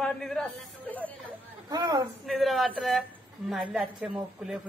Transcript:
నిద్ర పట్టలే. మళ్ళీ వచ్చే మొక్కులే.